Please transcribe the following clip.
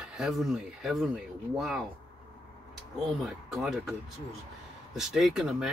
Heavenly, heavenly, wow. Oh my God, the good. The steak and the